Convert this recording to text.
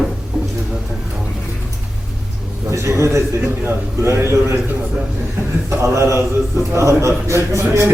Bize zaten kalmadı. Teşekkür ederiz Seçkin abi. Kur'an ile uğraştırmadın. Allah razı olsun. Sağ ol.